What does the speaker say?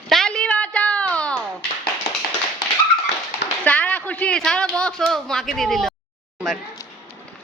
তালি বাজাও। সারা খুশি, সারা বক্স ও মাকে দিয়ে দিল।